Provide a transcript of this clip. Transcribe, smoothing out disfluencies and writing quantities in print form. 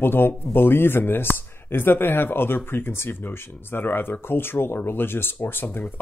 Don't believe in this is that they have other preconceived notions that are either cultural or religious or something with